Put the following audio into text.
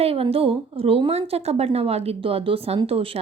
ಒಂದು ರೋಮಾಂಚಕ ಬಣ್ಣವಾಗಿದ್ದು ಅದು ಸಂತೋಷ.